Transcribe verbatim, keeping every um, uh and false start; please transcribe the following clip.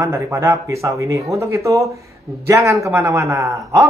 Daripada pisau ini. Untuk itu jangan kemana-mana. Oke.